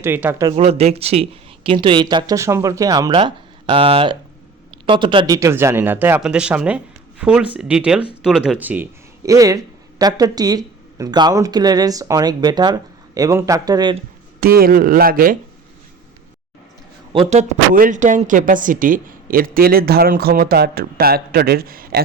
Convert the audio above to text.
তো এই ট্রাক্টরগুলো দেখছি, কিন্তু এই ট্রাক্টর সম্পর্কে আমরা ততটা ডিটেলস জানি না, তাই আপনাদের সামনে ফুল ডিটেলস তুলে ধরছি। এর ট্রাক্টরটির গ্রাউন্ড ক্লিয়ারেন্স অনেক বেটার এবং ট্রাক্টরের তেল লাগে, অর্থাৎ fuel tank capacity, এর তেলের ধারণ ক্ষমতা ট্রাক্টরের।